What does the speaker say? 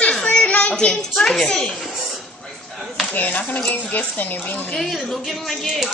For your 19th birthday. Okay, you're not gonna get your gifts then. You're being mean. Okay, then don't give me my gift.